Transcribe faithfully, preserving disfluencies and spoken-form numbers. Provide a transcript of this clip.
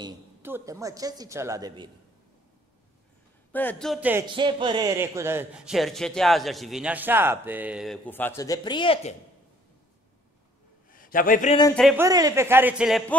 Du-te, mă, ce zice ăla de Biblie? Bă, du-te, ce părere, cu... cercetează și vine așa, pe, cu față de prieten. Și apoi prin întrebările pe care ți le pun,